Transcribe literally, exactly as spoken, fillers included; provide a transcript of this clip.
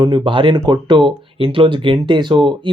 నువ్వు నీ భార్యను కొట్టో, ఇంట్లోంచి గెంటేసో.